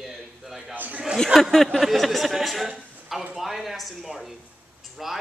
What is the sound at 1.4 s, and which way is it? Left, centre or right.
Speech, centre.